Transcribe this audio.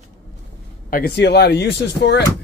I can see a lot of uses for it.